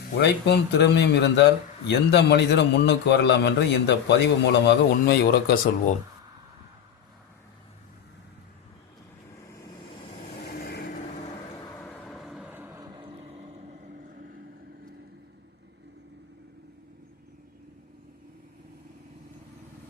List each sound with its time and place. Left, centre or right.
0.2 s a man's voice: left
10.4 s vehicle: left
11.8 s vehicle: centre; by 14.3 s right